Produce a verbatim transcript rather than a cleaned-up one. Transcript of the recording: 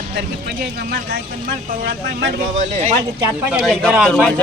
तर की पंचेचाळीस माल काय पण माल परवडायला पाहिजे, माल माल चार पाच हजार करा.